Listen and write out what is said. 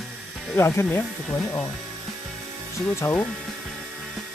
이거 안 켰네요. 잠깐만요. 그리고 좌우.